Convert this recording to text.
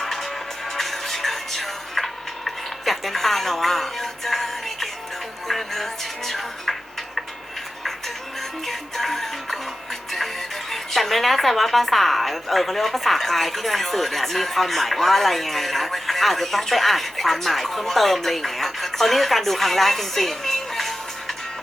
อยากเต้นตามแล้วอ่ะ แต่ไม่แน่ใจว่าภาษา เออเขาเรียกว่าภาษากายที่กำลังสื่อเนี่ยมีความหมายว่าอะไรยังไงนะ อาจจะต้องไปอ่านความหมายเพิ่มเติมอะไรอย่างเงี้ยเพราะนี่คือการดูครั้งแรกจริงๆ